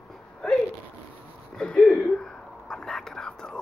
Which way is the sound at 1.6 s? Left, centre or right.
Centre.